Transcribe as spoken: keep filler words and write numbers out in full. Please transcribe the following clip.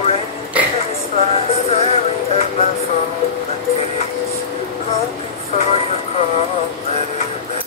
Rain is like staring at my phone case, hoping for your call.